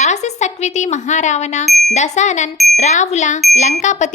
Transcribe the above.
Dasi సక్వితి మహారావణ, దశానన్, Ravula, లంకాపతి.